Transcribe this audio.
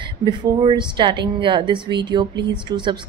Before starting this video, please do subscribe.